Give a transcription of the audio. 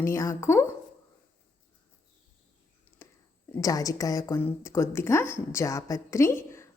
ఆకు, జాజికాయ కొద్దిగా, జాపత్రి.